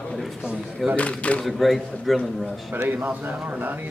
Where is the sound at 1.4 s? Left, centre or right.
Centre.